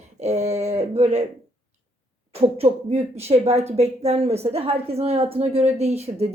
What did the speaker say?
Böyle çok çok büyük bir şey belki beklenmese de herkesin hayatına göre değişir.